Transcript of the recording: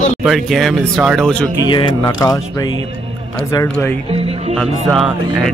पर game start हो चुकी है। नकाश भाई, अजहर भाई, हमजा एंड।